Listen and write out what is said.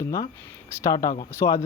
தான் ஸ்டார்ட் ஆகும். ஸோ அது.